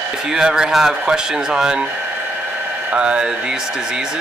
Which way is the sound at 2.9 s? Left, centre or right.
Centre.